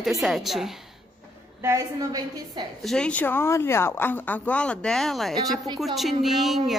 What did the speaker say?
97. 10,97. Gente, olha, a gola dela é tipo Ela fica cortininha.